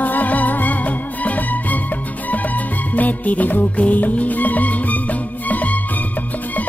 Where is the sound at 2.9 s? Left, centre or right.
Left.